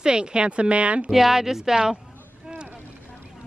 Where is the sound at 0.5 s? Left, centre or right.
Right.